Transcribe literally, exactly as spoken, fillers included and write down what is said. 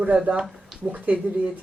Burada muktediriyeti.